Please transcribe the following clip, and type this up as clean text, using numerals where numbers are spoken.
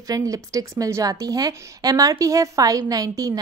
Different lipsticks मिल जाती हैं। MRP है 599।